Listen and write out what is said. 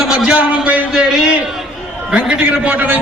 మధ్యాహ్నం బయలుదేరి వెంకటగిరి కోట.